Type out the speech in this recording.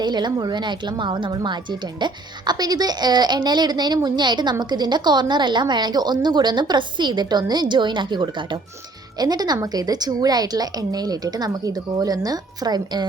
കയ്യിലുള്ള മുഴുവനായിട്ടുള്ള മാവ് നമ്മൾ മാറ്റിയിട്ടുണ്ട്. അപ്പോൾ ഇത് എണ്ണയിലിടുന്നതിന് മുന്നേ ആയിട്ട് നമുക്കിതിന്റെ കോർണറെല്ലാം വേണമെങ്കിൽ ഒന്നും കൂടെ ഒന്ന് പ്രസ് ചെയ്തിട്ടൊന്ന് ജോയിൻ ആക്കി കൊടുക്കാം കേട്ടോ. എന്നിട്ട് നമുക്കിത് ചൂടായിട്ടുള്ള എണ്ണയിലിട്ടിട്ട് നമുക്ക് ഇതുപോലെ ഒന്ന് ഫ്രൈ.